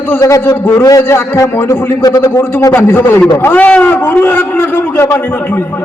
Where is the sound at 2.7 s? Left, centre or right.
Left.